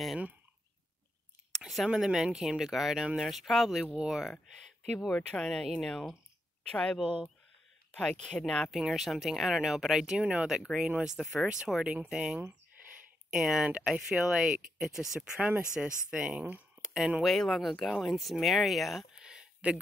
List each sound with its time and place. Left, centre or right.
1.9 s speech: centre
5.0 s speech: centre
6.7 s speech: centre
8.6 s speech: centre
17.2 s speech: centre
19.1 s a sound: centre
19.6 s speech: right